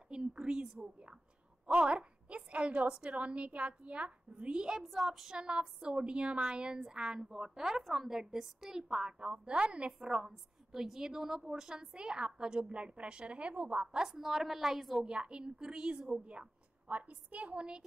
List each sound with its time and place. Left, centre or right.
0.1 s a woman's voice: centre
4.8 s speech: centre
5.4 s a woman's voice: centre
9.9 s a woman's voice: centre
14.0 s a woman's voice: centre
15.0 s a woman's voice: centre
16.8 s a woman's voice: right